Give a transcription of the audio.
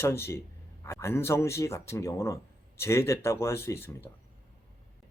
제천시, 안성시 같은 경우는 제외됐다고 할 수 있습니다.